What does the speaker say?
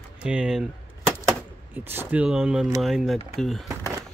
And it's still on my mind not to.